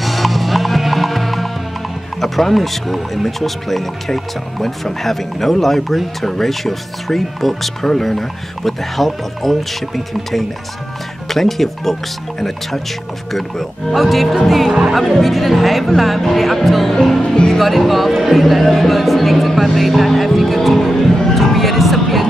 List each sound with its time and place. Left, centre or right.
0.0 s music: centre
2.1 s speech: centre
21.0 s music: centre